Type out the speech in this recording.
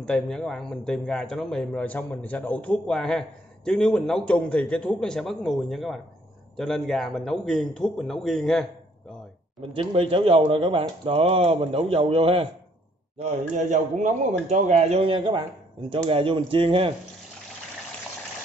Tìm nha các bạn, mình tìm gà cho nó mềm rồi xong mình sẽ đổ thuốc qua ha. Chứ nếu mình nấu chung thì cái thuốc nó sẽ mất mùi nha các bạn. Cho nên gà mình nấu riêng, thuốc mình nấu riêng ha. Rồi mình chuẩn bị chảo dầu rồi các bạn. Đó, mình đổ dầu vô ha. Rồi giờ dầu cũng nóng rồi, mình cho gà vô nha các bạn. Mình cho gà vô mình chiên ha.